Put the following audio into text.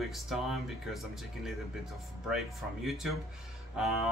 Weeks time because I'm taking a little bit of a break from YouTube.